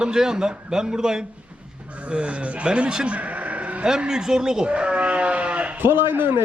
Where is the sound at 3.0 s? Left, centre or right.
Right.